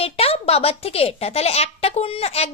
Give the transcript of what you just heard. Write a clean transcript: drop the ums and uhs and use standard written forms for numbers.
এটা, বাবার থেকে এটা, তাহলে একটা কন্যা এক।